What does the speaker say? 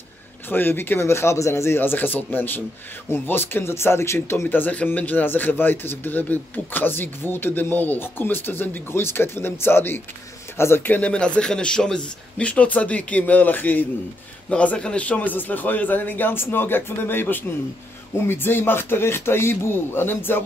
לכאורה ווי קען מען מחבר זיין אזעלכע סארט מענטשן? און וואס קען דער צדיק שוין טון מיט אזעלכע מענטשן אזעלכע ווייטע? זאגט דער רבי, פוק חזי גבורתא דמרוך, קום וועסטו זען די גרויסקייט פון דעם צדיק, אז ער קען נעמען אזעלכע נשמות, נישט נאר צדיקים, ערליכע אידן, נאר אזעלכע נשמות וואס לכאורה זענען אינגאנצן אפגעהאקט פון דעם אייבערשטן, און מיט זיי מאכט ער עכט א עיבור, ער נעמט זיי.